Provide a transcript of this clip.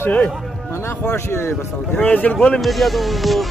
منا خوش ہے بس۔ گول میڈیا تو۔